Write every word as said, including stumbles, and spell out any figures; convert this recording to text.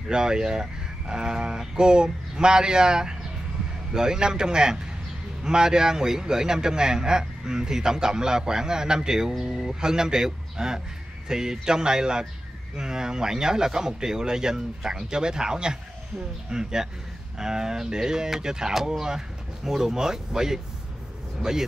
Rồi à, à, cô Maria gửi năm trăm ngàn, Maria Nguyễn gửi năm trăm ngàn á, thì tổng cộng là khoảng năm triệu, hơn năm triệu. À, thì trong này là ngoại nhớ là có một triệu là dành tặng cho bé Thảo nha. Ừ. Ừ, dạ. À, để cho Thảo mua đồ mới, bởi vì bởi vì.